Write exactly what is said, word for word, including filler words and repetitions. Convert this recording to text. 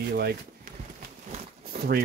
Like three.